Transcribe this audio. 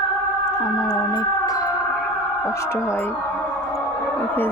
আমার অনেক কষ্ট হয় ওকে।